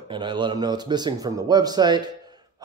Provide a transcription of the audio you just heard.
And I let them know it's missing from the website.